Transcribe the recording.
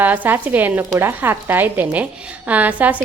ಸಾಸಿವೆಯನ್ನು ಕೂಡ ಹಾಕ್ತಾ ಇದ್ದೇನೆ. ಸಾಸಿವೆ.